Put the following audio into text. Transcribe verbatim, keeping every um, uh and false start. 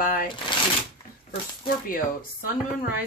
By two. For Scorpio, Sun, Moon, Rising.